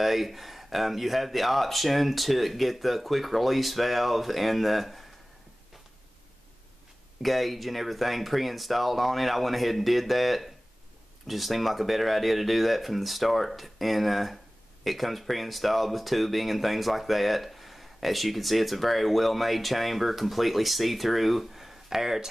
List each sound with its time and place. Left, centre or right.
0.0 s speech: centre
7.2 s speech: centre